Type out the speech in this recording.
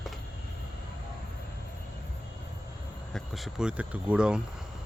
এক পাশে পরিত্যক্ত গোডাউন।